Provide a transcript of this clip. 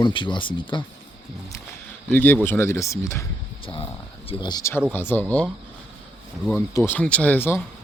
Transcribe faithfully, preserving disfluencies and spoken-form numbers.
오늘 비가 왔으니까 일기예보 전해드렸습니다. 자, 이제 다시 차로 가서 물건 또 상차해서.